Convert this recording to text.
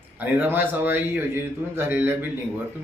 आणि रमासवाई योजनेतून झालेल्या बिल्डिंगवर तुम्ही.